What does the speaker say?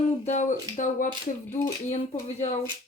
Dał łapkę w dół i on powiedział.